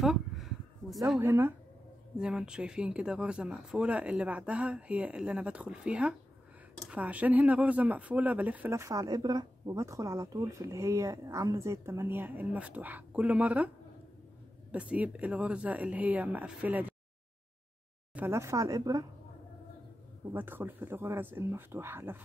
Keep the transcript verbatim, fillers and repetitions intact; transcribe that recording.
لو هنا زي ما أنتم شايفين كده غرزة مقفولة، اللي بعدها هي اللي أنا بدخل فيها، فعشان هنا غرزة مقفولة بلف لفة على الإبرة وبدخل على طول في اللي هي عاملة زي التمانية المفتوحة. كل مرة بسيب الغرزة اللي هي مقفلة دي، فلفة على الإبرة وبدخل في الغرز المفتوحة لفة.